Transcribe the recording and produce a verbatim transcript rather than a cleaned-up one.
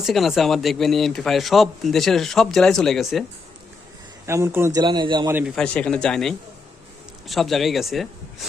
সেখানে আছে আমার দেখবেন এমপি ফাইভ সব দেশের সব জেলায় চলে গেছে, এমন কোনো জেলা নেই যে আমার এমপি ফাইভ সেখানে যায় নাই, সব জায়গায় গেছে।